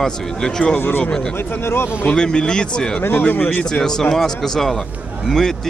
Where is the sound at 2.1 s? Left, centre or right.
Centre.